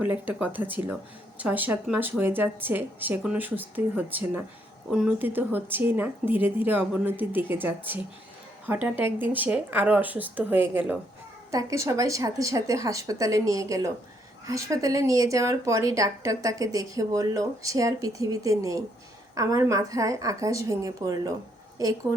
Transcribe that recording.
বলে একটা কথা ছিল। 6-7 মাস হয়ে যাচ্ছে, সে কোনো সুস্থই হচ্ছে না, উন্নতি তো হচ্ছেই না, ধীরে ধীরে অবনতির দিকে যাচ্ছে। হঠাৎ একদিন সে আরও অসুস্থ হয়ে গেল। তাকে সবাই সাথে সাথে হাসপাতালে নিয়ে গেল। হাসপাতালে নিয়ে যাওয়ার পরই ডাক্তার তাকে দেখে বলল, সে আর পৃথিবীতে নেই। আমার মাথায় আকাশ ভেঙে পড়ল। এ কোন